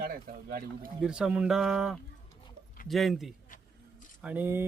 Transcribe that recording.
बिरसा मुंडा जयंती आणि.